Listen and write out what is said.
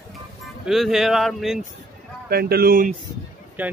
Because here are means Pantaloons.